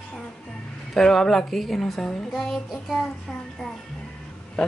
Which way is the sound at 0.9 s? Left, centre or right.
Centre.